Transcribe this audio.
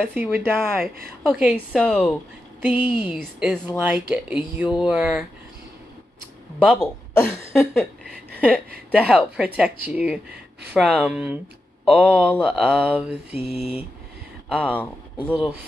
He would die. Okay, so Thieves is like your bubble to help protect you from all of the little